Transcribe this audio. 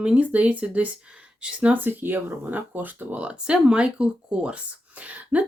Мені здається, десь 16 євро вона коштувала. Це Michael Kors. Не